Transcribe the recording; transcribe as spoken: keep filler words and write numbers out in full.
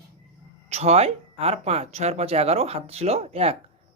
ছয় আর পাঁচ, ছয় আর পাঁচ এগারো, হাত ছিল এক।